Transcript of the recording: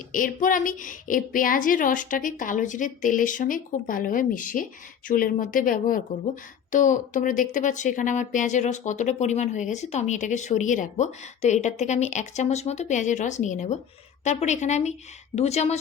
এরপর আমি এই পেঁয়াজের রসটাকে কালো জিরের তেলের সঙ্গে খুব ভালোভাবে মিশিয়ে চুলের মধ্যে ব্যবহার করব। তো তোমরা দেখতে পাচ্ছ এখানে আমার পেঁয়াজের রস কতটা পরিমাণ হয়ে গেছে। তো আমি এটাকে সরিয়ে রাখবো। তো এটার থেকে আমি 1 চামচ মতো পেঁয়াজের রস নিয়ে নেব। তারপর এখানে আমি 2 চামচ।